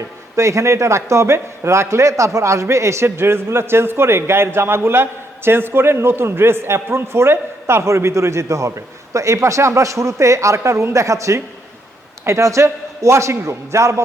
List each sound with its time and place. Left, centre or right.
0.3 s a man's voice: right